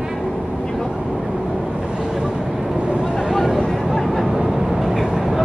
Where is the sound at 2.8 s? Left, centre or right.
Right.